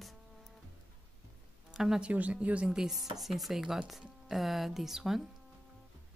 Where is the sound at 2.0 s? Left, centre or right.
Right.